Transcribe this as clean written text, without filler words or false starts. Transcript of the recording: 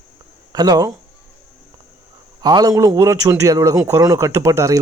Hello, Alangulam ஊராட்சி ஒன்றிய அலுவலகம் கொரோனா கட்டுப்பாட்டு அறையில்.